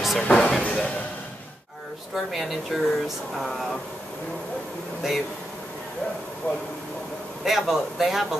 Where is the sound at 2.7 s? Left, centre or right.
Centre.